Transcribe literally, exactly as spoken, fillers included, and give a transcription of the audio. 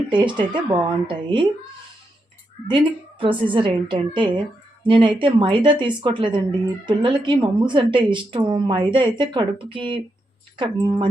Taste అయితే బాగుంటాయి. దీనికి ప్రొసీజర్ ఏంటంటే, నేనైతే మైదా తీసుకోవట్లేదండి. పిల్లలకి మమ్మూస్ అంటే ఇష్టం. మైదా అయితే కడుపుకి.